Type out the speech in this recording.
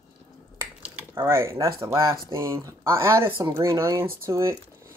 All right, and that's the last thing. I added some green onions to it.